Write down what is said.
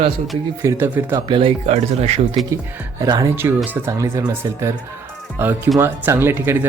असं होतं की फिरता फिरता आपल्याला एक अडचण अशी होते की राहण्याची व्यवस्था चांगली जर नसेल तर किंवा चांगल्या ठिकाणी जर.